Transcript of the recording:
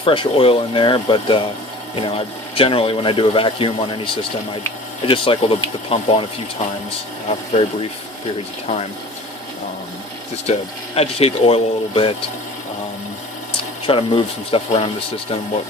Fresh oil in there, but you know, I generally when I do a vacuum on any system, I just cycle the pump on a few times for very brief periods of time, just to agitate the oil a little bit, try to move some stuff around in the system, what